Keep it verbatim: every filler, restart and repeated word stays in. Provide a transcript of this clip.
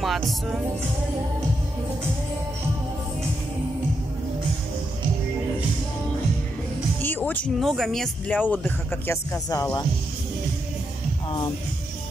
И очень много мест для отдыха, как я сказала.